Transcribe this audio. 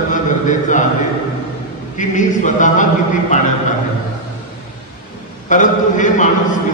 गरजेचं आहे की मी स्वतः किती पाण्यात आहे. परंतु हे माणूस.